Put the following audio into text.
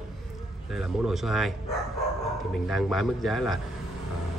Đây là mẫu nồi số 2. Thì mình đang bán mức giá là